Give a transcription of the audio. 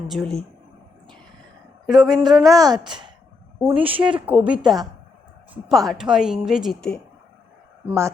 রবীন্দ্রনাথ 19-এর কবিতা পাঠ হয় ইংরেজিতে।